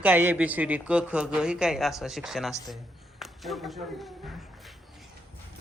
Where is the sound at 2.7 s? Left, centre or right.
Centre.